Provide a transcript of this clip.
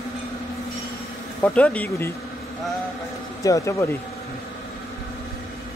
Padha di iku di. Coba di.